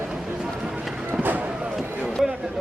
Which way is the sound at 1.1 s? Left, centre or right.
Right.